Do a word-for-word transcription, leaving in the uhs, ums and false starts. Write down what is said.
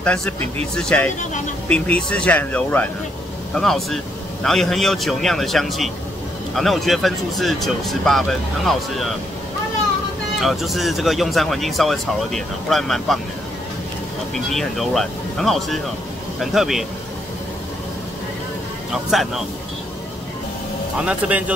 但是饼皮吃起来，饼皮吃起来很柔软啊，很好吃，然后也很有酒酿的香气。好，那我觉得分数是九十八分，很好吃啊。啊，就是这个用餐环境稍微吵了点啊，不然蛮棒的。啊，饼皮很柔软，很好吃啊，很特别。好赞哦。好，那这边就。